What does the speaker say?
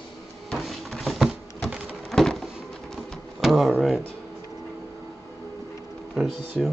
Alright. There's the seal.